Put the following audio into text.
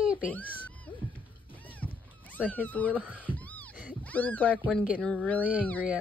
Babies. So here's the little black one getting really angry at